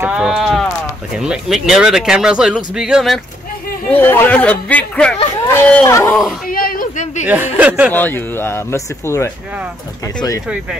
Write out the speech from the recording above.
Okay, make nearer the camera so it looks bigger, man. Whoa, that's a big crab. Oh. Yeah, it looks damn big. Yeah. Small, you are merciful, right? Yeah. Okay, so you throw it back.